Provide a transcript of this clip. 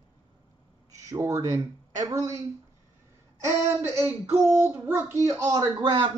Jordan Eberle. And a gold rookie autograph.